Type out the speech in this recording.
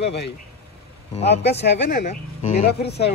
है भाई। आपका 7 है ना, मेरा फिर 7।